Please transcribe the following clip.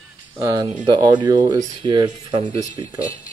And the audio is heard from the speaker.